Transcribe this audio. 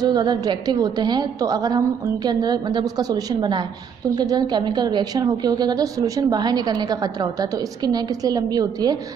जो ज़्यादा रिएक्टिव होते हैं, तो अगर हम उनके अंदर मतलब उसका सोल्यूशन बनाएं तो उनके अंदर केमिकल रिएक्शन होकर वो क्या करते हैं, सोल्यूशन बाहर निकलने का ख़तरा होता है। तो इसकी नेक इसलिए लंबी होती है।